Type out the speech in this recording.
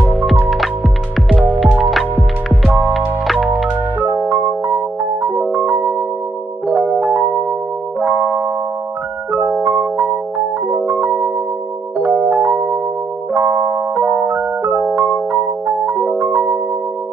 (no speech)